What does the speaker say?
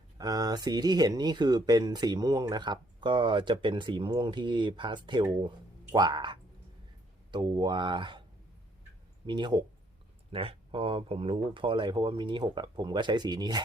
สีที่เห็นนี่คือเป็นสีม่วงนะครับ ก็จะเป็นสีม่วงที่พาสเทลกว่า ตัว มินิ6นะพอผมรู้เพราะอะไรเพราะว่ามินิ6อ่ะผมก็ใช้สีนี้แหละ